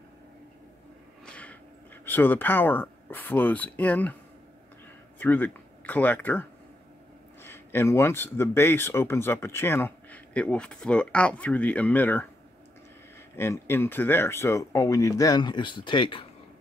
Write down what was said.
So the power flows in through the collector, and once the base opens up a channel, it will flow out through the emitter and into there. So all we need then is to take